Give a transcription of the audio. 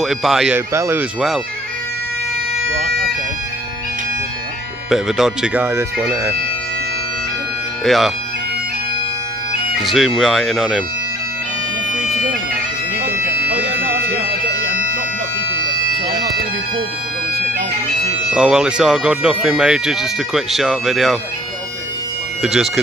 By Bella as well. Right, okay. Bit of a dodgy guy, this one here. Yeah. Zoom right in on him. Am I free to go now? Because I need to go get me. Oh yeah, no, yeah, I'm not keeping you. So I'm not going to be pulled if I go and sit down for my tea. Oh well, it's all good, nothing major, just a quick short video. They just